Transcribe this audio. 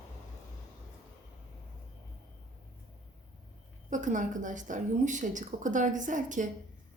Bakın arkadaşlar, yumuşacık, o kadar güzel ki.